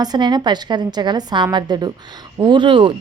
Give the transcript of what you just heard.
సమస్యనైనా పరిష్కరించగల సామర్థ్యుడు. ఊరు.